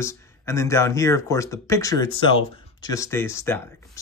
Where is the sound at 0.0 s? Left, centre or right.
Centre.